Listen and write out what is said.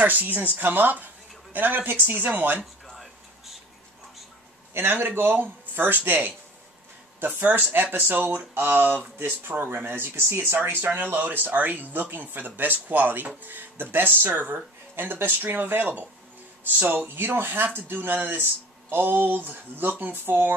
Our seasons come up, and I'm going to pick season 1. And I'm going to go first day, the first episode of this program. And as you can see, it's already starting to load. It's already looking for the best quality, the best server, and the best stream available. So you don't have to do none of this old looking for.